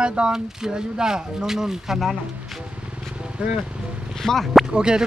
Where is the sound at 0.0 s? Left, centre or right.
Right.